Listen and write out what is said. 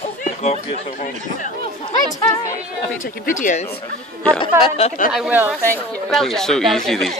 My turn. Are you taking videos? Yeah. I will, thank you. I think it's so easy these